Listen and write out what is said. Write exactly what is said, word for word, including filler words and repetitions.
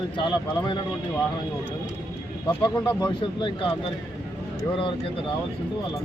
చాలా బలమైనటువంటి వాహనంగా ఉంటుంది. తప్పకుండా భవిష్యత్తులో ఇంకా అందరికి ఎవరెవరికైతే రావాల్సిందో వాళ్ళ.